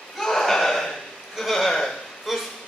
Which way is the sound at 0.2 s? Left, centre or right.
Centre.